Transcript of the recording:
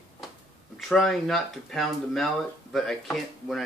I'm trying not to pound the mallet, but I can't. When